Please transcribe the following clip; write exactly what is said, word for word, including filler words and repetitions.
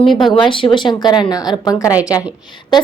तुम्ही भगवान शिवशंकरांना अर्पण करायचे आहे.